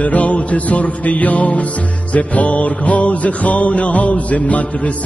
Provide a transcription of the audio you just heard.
سرخ یاس، ز پارک ها، ز خانه ها، ز مدرسه.